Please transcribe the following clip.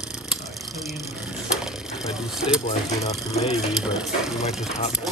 If I destabilize you enough, maybe, but you might just hop back.